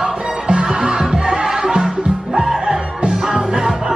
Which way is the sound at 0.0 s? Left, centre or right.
Right.